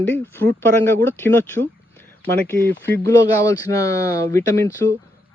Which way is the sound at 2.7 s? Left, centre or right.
Centre.